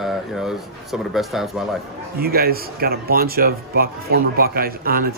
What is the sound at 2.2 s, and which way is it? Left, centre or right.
Speech, right.